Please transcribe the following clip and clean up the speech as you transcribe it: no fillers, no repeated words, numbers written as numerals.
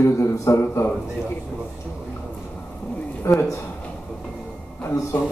Ederim Servet abi. Evet. En son.